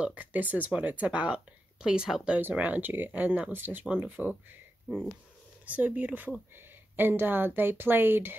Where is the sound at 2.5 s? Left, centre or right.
Right.